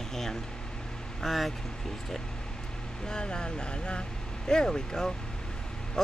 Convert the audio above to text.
Hand. I confused it. La la la la. There we go.